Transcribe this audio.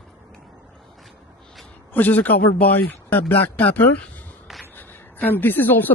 which is covered by black pepper. And this is also